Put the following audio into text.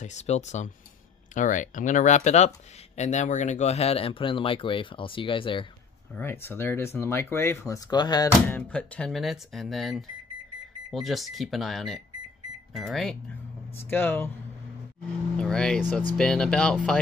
I spilled some. All right, I'm gonna wrap it up, and then we're gonna go ahead and put it in the microwave. I'll see you guys there. All right, so there it is in the microwave. Let's go ahead and put 10 minutes, and then we'll just keep an eye on it. All right, let's go. All right, so it's been about 5